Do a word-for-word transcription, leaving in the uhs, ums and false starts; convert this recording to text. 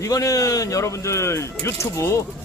이거는 여러분들 유튜브.